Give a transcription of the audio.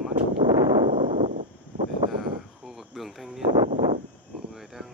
Mắt. Đây là khu vực đường Thanh Niên, mọi người đang.